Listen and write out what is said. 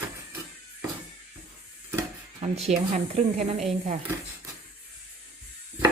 หั่นเฉียงหั่นครึ่งแค่นั้นเองค่ะ